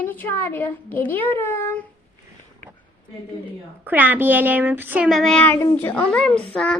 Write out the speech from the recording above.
Beni çağırıyor. Geliyorum. Kurabiyelerimi pişirmeme yardımcı olur musun?